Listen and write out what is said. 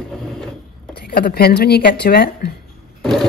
Take out the pins when you get to it.